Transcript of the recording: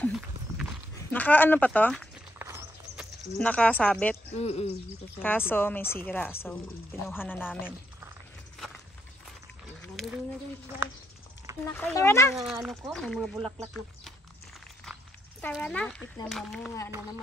Naka ano pa to? Nakasabit. Kaso may sira. So, kinuha na namin. Nalagay na din. Na kayo mga ano ko, may mga bulaklak na. Tara na. Lapit na mamunga na naman.